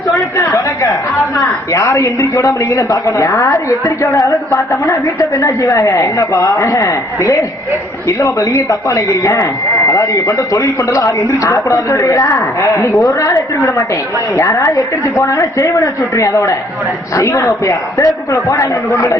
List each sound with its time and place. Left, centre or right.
0.1 s chatter: left
1.4 s a man's voice: left